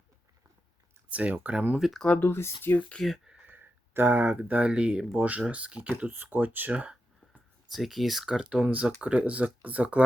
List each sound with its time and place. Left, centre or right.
1.1 s speech: right
2.1 s speech: left
2.9 s speech: left
3.5 s a sound: right
4.3 s speech: right
4.7 s speech: right
5.1 s speech: right
6.3 s speech: right
6.7 s speech: right
7.7 s speech: centre
8.3 s speech: right
8.6 s speech: right